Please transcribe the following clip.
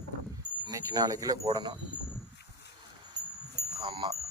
இன்னைக்கு நாளைக்குள்ள போடணும். ஆமாம்.